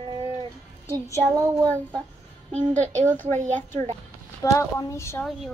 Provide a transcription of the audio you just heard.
The Jello was, I mean, it was ready yesterday. But let me show you.